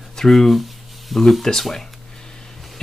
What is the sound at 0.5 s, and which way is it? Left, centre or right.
Speech, centre.